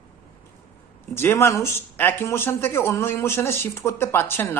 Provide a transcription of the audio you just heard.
যে মানুষ এক ইমোশন থেকে অন্য ইমোশনে শিফট করতে পারছেন না।